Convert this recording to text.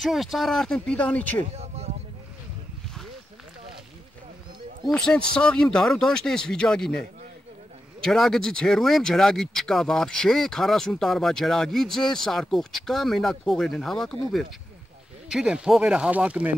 Չէ, այս ծառը արդեն պիտանի չէ։ Ու սենց սաղ իմ դարուդաշտը էս վիճակին է։ Ջրագծից հեռու եմ, ջրագիծ չկա вообще, 40 տարվա ջրագիծ է, սարքող չկա, մենակ փողերն են հավաքում ու վերջ։ Չգիտեմ, փողերը հավաքում են։